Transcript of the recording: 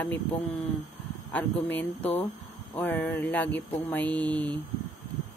Pong argumento or lagi pong may